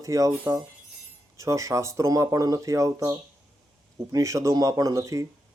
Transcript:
નથી આવતા, છ શાસ્ત્રોમાં પણ નથી આવતા, ઉપનિષદોમાં પણ નથી.